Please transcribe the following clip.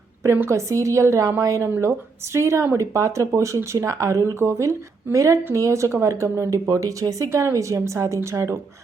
ప్రముఖ సీరియల్ రామాయణంలో శ్రీరాముడి పాత్ర పోషించిన అరుల్ గోవిల్ మీరట్ నియోజకవర్గం నుండి పోటీ చేసి ఘన విజయం సాధించాడు.